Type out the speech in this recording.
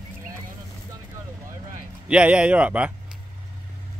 Hang on, I'm just gonna go to low range. Yeah, you're right, bro.